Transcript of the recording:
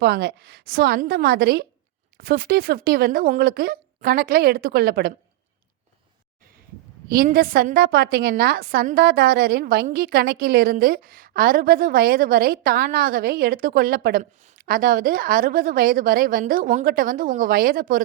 So அந்த மாதிரி 50-50 வந்து உங்களுக்கு கணக்கில் எடுத்துக்கொள்ளப்படும். இந்த சந்தா பார்த்தீங்கன்னா சந்தாதாரரின் வங்கி கணக்கிலிருந்து 60 வயது வரை தானாகவே எடுத்துக்கொள்ளப்படும். அதாவது 60 வயது வரை வந்து உங்கள்கிட்ட வந்து உங்கள் வயதை பொறுத்து.